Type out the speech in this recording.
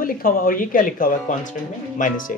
लिखा हुआ, और ये क्या लिखा हुआ है कांस्टेंट में -8।